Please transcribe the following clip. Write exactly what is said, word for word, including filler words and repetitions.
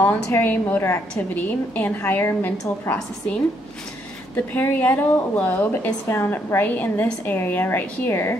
Voluntary motor activity and higher mental processing. The parietal lobe is found right in this area right here.